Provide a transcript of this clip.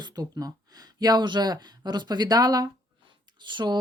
Доступно. Я вже розповідала, що.